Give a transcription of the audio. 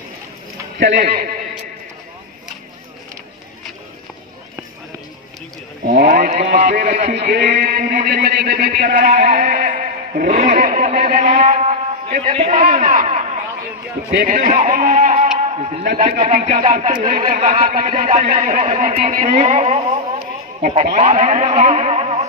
चले और एक बार फिर अच्छी गेंद पूरी तरीके से बीट कर रहा है रोहित बल्लेबाज। तो देखना होगा इस लक्ष्य का पीछा करते हुए कहां तक ले जाते हैं रोहित अपनी टीम को। और पार है राहुल।